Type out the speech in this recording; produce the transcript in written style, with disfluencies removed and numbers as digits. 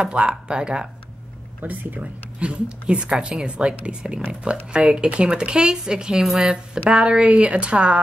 Black, but I got, what is he doing? He's scratching his leg, but he's hitting my foot. It came with the case, it came with the battery, a top.